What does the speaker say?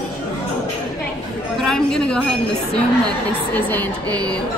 But I'm gonna go ahead and assume that this isn't a